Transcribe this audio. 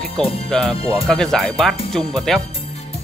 Cái cột của các cái giải bass, trung và tép.